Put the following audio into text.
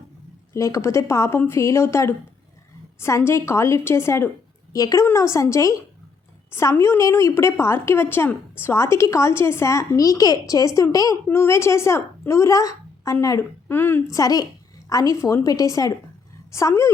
లేకపోతే పాపం ఫీల్ అవుతాడు. సంజయ్ కాల్ లిఫ్ట్ చేశాడు. ఎక్కడ ఉన్నావు సంజయ్? సంయు నేను ఇప్పుడే పార్క్కి వచ్చాం. స్వాతికి కాల్ చేశా, నీకే చేస్తుంటే నువ్వే చేశావు, నువ్వు రా అన్నాడు. సరే అని ఫోన్ పెట్టేశాడు. సంయు.